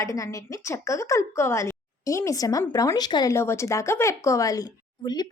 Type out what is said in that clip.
వాటిని అన్నిటిని చక్కగా కలుపుకోవాలి. ఈ మిశ్రమం బ్రౌనిష్ కలర్లో వచ్చేదాకా వేపుకోవాలి. ఉల్లిపాయ.